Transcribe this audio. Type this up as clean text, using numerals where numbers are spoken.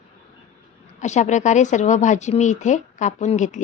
अशा प्रकारे सर्व भाजी मी इथे कापून घेतली.